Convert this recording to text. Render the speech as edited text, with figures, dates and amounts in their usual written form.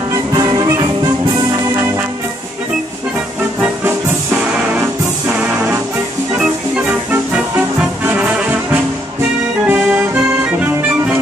(no speech)